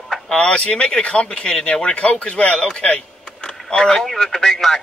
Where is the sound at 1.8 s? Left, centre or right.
Left.